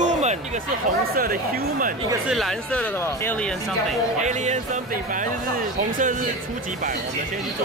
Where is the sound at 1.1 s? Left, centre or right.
Right.